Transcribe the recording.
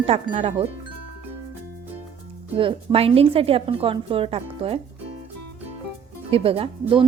टाकणार आहोत. बाइंडिंगसाठी आपण कॉर्नफ्लोअर टाकतोय. हे बघा, दोन.